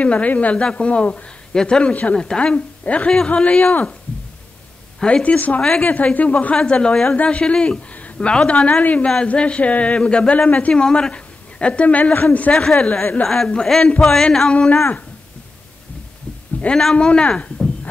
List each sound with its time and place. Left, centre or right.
0.0 s speech: left
2.5 s speech: left
5.0 s a woman's voice: left
12.5 s speech: centre
16.6 s speech: centre